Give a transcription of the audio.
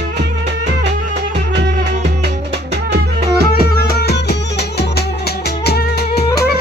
(no speech)